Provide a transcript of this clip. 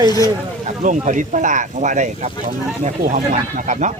ครับโรงผลิตปลาร้าก็ว่าได้ครับของแม่ครูหอมหวนนะครับเนาะ